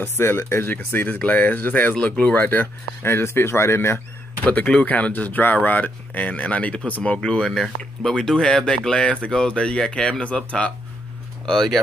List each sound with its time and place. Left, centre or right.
0.0 s speech: left
3.1 s speech: left
4.5 s speech: left
11.4 s speech: centre